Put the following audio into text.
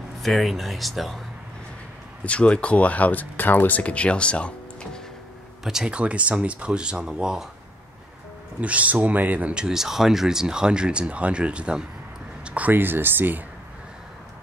Very nice though. It's really cool how it kind of looks like a jail cell. But take a look at some of these posters on the wall. And there's so many of them too. There's hundreds and hundreds and hundreds of them. It's crazy to see.